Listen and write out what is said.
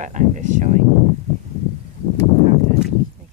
But I'm just showing how to make.